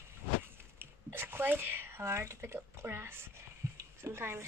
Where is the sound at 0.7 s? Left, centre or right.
Right.